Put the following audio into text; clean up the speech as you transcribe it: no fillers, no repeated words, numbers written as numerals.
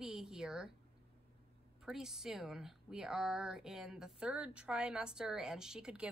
Here pretty soon. We are in the third trimester and she could give